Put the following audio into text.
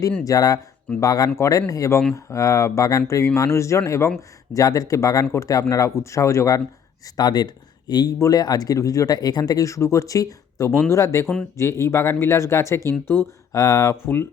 দিন যারা বাগান করেন এবং বাগানপ্রেমী মানুষজন এবং যাদেরকে বাগান করতে আপনারা উৎসাহ যোগান তাদের। এই বলে আজকের ভিডিওটা এখান থেকেই শুরু করছি। তো বন্ধুরা দেখুন যে এই বাগানবিলাস গাছে কিন্তু ফুল।